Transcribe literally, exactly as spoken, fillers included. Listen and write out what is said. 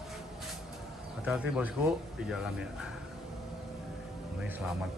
Hati-hati bosku di jalan ya. Ini selamat.